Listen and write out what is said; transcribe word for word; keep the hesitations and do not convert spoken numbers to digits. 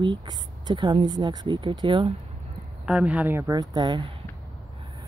Weeks to come, these next week or two, I'm having a birthday.